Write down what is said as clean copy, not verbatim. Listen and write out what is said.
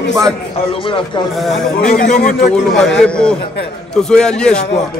Back. Mingi mingi tokoloba te po tozoya Liège quoi.